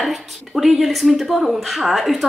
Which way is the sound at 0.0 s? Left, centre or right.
Centre.